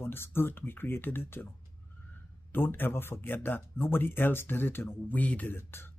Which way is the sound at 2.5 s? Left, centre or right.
Left.